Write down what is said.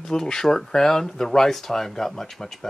Little short ground, the rise time got much, much better.